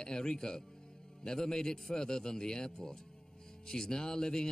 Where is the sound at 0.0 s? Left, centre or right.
Left.